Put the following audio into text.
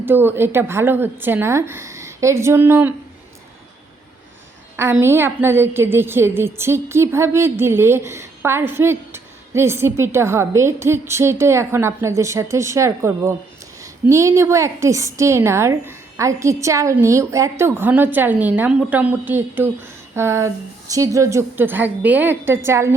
কিন্তু এটা ভালো হচ্ছে না। এর জন্য আমি আপনাদেরকে দেখিয়ে দিচ্ছি কিভাবে দিলে পারফেক্ট রেসিপিটা হবে, ঠিক সেইটাই এখন আপনাদের সাথে শেয়ার করব। নিয়ে নেব একটি স্ট্রেনার আর কি চালনি, এত ঘন চালনি না, মোটামুটি একটু ছিদ্রযুক্ত থাকবে একটা চালনি।